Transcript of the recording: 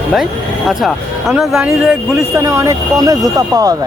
ভাই। আচ্ছা, আমরা জানি যে গুলিস্তানে অনেক কমে জুতা পাওয়া যায়।